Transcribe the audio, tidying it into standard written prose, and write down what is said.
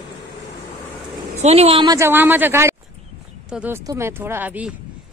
सोनी वहां मत जा, वहां मत जा गाड़ी। तो दोस्तों मैं थोड़ा अभी।